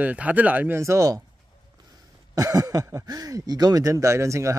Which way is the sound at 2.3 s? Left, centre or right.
Right.